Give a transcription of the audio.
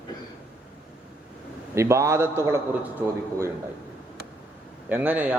ഇബാദത്തുകളെക്കുറിച്ച് ചോദിക്കുകയുണ്ടായി. എങ്ങനെയാണ്?